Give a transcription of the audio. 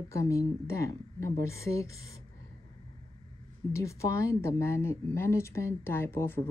Overcoming them. Number 6, define the management type of.